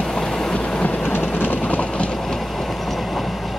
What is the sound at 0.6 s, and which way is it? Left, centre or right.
Train, left.